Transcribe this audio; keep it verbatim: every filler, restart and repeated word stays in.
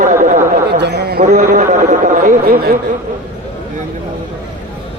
కుడివైపు ఉన్నటువంటి గిత్తలండి.